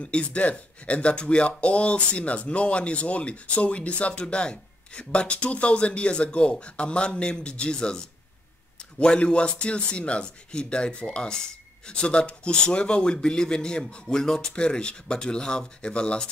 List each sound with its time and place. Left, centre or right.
0.0 s speech: left